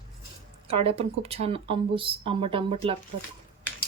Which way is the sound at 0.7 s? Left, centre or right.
Centre.